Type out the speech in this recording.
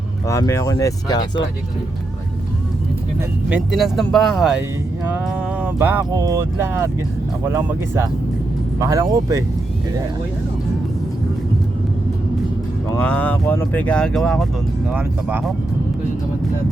Marami ako na-eskaso. Project, ano yun? Project. Maintenance ng bahay, bakod, lahat. Ako lang mag-isa. Mahal ang upa eh. DIY ano? Mga kung ano pinagagawa ko doon, maraming trabaho. Ganyan naman.